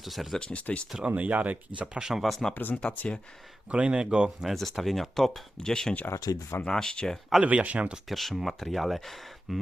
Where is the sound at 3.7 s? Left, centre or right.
Right.